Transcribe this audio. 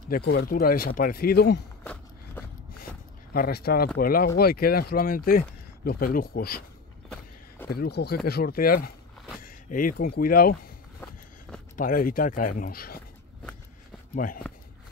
De cobertura ha desaparecido, arrastrada por el agua, y quedan solamente los pedruscos. Pedruscos que hay que sortear e ir con cuidado para evitar caernos. Bueno.